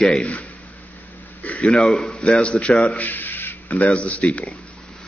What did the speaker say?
Game. You know, there's the church and there's the steeple.